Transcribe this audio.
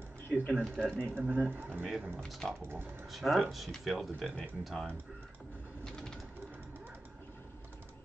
She's gonna detonate in a minute. I made him unstoppable. Huh? She failed to detonate in time.